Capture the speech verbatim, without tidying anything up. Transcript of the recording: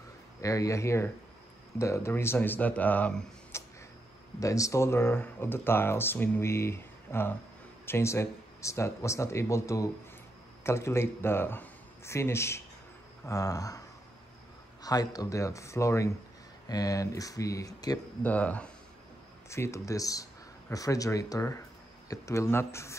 area here. The, the reason is that um, the installer of the tiles, when we uh, changed it, is that was not able to calculate the finish uh, height of the flooring. And if we keep the feet of this refrigerator, it will not